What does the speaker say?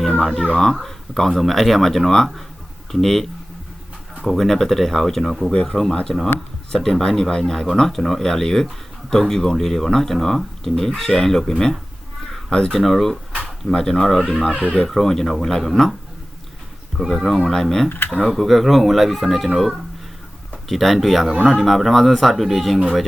မှာဒီကောင်အကောင်းဆုံးပဲ။အဲ့ဒီမှာကျွန်တော်ကဒီနေ့ Google နဲ့ပတ်သက်တဲ့ဟာကိုကျွန်တော် Google Chrome မှာကျွန်တော် setting ပိုင်းနေပိုင်းညာပေါ့နော်ကျွန်တော်အဲ့ဟာလေးကိုအသုံးပြုပုံလေးတွေပေါ့နော်ကျွန်တော်ဒီနေ့ share လုပ်ပေးမယ်အဲဒါဆိုကျွန်တော်တို့ဒီမှာကျွန်တော်တော့ဒီမှာ Google Chrome ကိုကျွန်တော်ဝင်လိုက်ပါမယ်နော်။ Google Chrome ဝင်လိုက်မယ်။ကျွန်တော်တို့ Google Chrome ဝင်လိုက်ပြီဆိုတော့ကျွန်တော်တို့ဒီတိုင်းတွေ့ရမယ်ပေါ့နော်ဒီမှာပထမဆုံးစတွေ့တွေ့ချင်းကိုပဲ။